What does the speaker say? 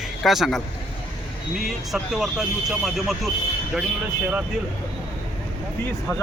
काय सांगाल? मी सत्यवार्ता न्यूजच्या माध्यमातून गडहिंग्लज शहरातील 30,000.